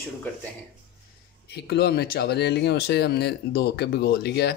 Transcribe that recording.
शुरू करते हैं। 1 किलो हमने चावल ले लिए, उसे हमने धो के भिगो लिया है।